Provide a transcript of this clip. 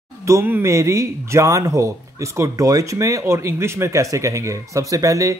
तुम मेरी जान हो, इसको डॉइच में और इंग्लिश में कैसे कहेंगे? सबसे पहले।